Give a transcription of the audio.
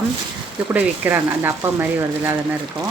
இது கூட விற்கிறாங்க. அந்த அப்பம் மாதிரி வருதுல்ல, அது மாதிரி இருக்கும்.